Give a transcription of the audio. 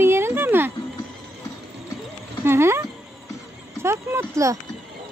Yerinde mi? Hı hı. Çok mutlu.